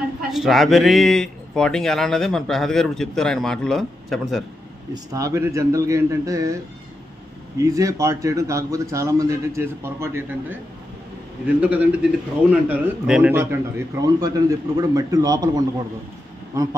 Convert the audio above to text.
Strawberry potting ఎలా అన్నది మన ప్రసాద్ గారు ఇప్పుడు చెప్తారు ఆయన మాటల్లో. చెప్పండి సార్. ఈ స్ట్రాబెర్రీ జనరల్గా ఏంటంటే ఈజీ పాట్ చేయడం, కాకపోతే చాలామంది ఏంటంటే చేసే పొరపాటు ఏంటంటే ఇది ఎందుకు కదంటే దీన్ని క్రౌన్ అంటారు, క్రౌన్ పార్ట్ అంటారు. ఈ క్రౌన్ పార్ట్ అనేది ఎప్పుడు కూడా మట్టి లోపల ఉండకూడదు. మనం.